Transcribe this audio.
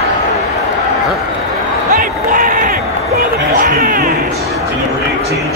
Hey, flag! Throw the flag! To number 18.